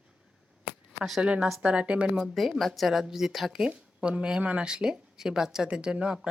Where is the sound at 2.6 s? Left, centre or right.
Centre.